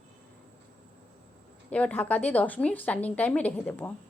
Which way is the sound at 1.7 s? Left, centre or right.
Centre.